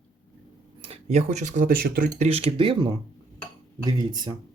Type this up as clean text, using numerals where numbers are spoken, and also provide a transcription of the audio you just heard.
Я хочу сказати, що трішки дивно. Дивіться.